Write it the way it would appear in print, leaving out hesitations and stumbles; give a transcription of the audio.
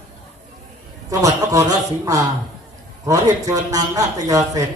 จังหวัดนครราชสีมา ขอเรียนเชิญนางนาตยาแสน